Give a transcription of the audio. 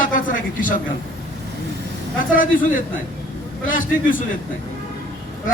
कचरा की खिशात घालतो, कचरा दिसू देत नाही, प्लास्टिक दिसू देत नाही.